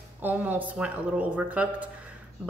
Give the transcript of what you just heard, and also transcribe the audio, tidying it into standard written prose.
Almost went a little overcooked.